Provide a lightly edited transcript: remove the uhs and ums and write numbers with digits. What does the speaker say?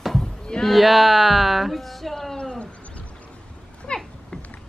Ja. Goed zo. Kom maar.